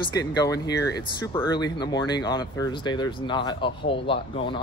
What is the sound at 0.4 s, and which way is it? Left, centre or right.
Speech, centre.